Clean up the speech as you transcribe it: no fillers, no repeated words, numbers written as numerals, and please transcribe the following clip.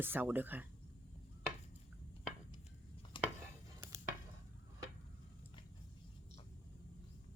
เช้าเด้อค่ะ